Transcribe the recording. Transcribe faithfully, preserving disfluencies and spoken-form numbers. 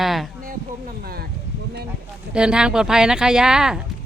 แนวผมน้ำหมากบ่แม่น เดินทางปลอดภัยนะคะย่า